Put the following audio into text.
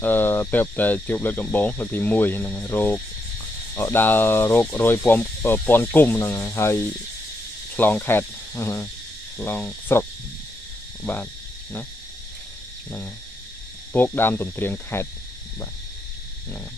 ទើបតែជួបលើកដំបូងលើកទី1ហ្នឹងរោគដើររោគរយពំពន់គុំហ្នឹងហើយឆ្លងខេត្តឆ្លងស្រុកបាទណាហ្នឹងពកដើមទន្ទ្រាងខេត្តបាទហ្នឹង។